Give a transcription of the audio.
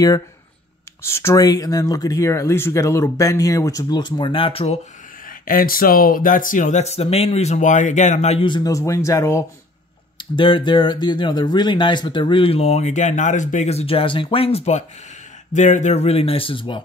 Here, straight, and then look at here. At least you get a little bend here, which looks more natural. And so that's, you know, that's the main reason why, again, I'm not using those wings at all. They're you know, they're really nice, but they're really long. Again, not as big as the JazzInc wings, but they're really nice as well.